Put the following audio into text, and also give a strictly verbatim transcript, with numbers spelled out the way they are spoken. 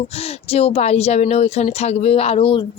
যে ও বাড়ি যাবে না, ও এখানে থাকবে আরও।